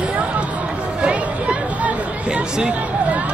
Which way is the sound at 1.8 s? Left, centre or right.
Right.